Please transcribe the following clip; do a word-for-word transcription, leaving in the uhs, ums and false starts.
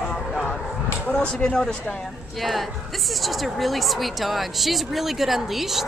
Dog. What else have you noticed, Diane? Yeah, this is just a really sweet dog. She's really good on leash.